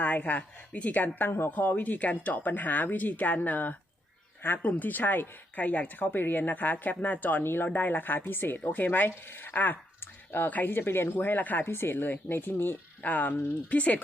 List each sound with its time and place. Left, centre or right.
0.0 s speech: left
5.6 s speech: left
7.8 s speech: left
11.1 s speech: left
13.0 s speech: left